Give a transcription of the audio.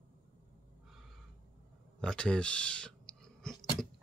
That is.